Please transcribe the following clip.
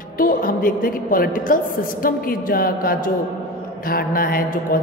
तो हम देखते हैं कि पॉलिटिकल सिस्टम का जो धारणा है, जो।